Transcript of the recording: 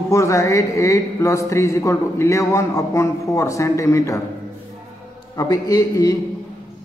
4 8, 8 plus 3 is equal to 11 upon 4 centimeter. अभी AE।